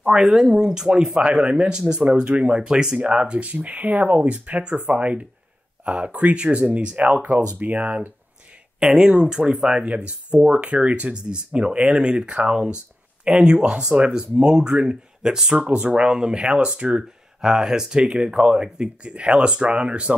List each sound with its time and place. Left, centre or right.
0.2 s speech: centre; by 8.1 s right
8.7 s speech: right
15.5 s speech: right